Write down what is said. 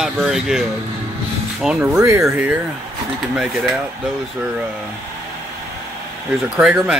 Not very good. On the rear here, you can make it out. Those are, there's a Cragar